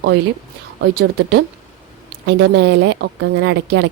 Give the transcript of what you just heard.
Oil ഒഴിച്ചു കൊടുത്തിട്ട് അതിന്റെ മേലെ ഒക്കെ അങ്ങനെ അടക്കി.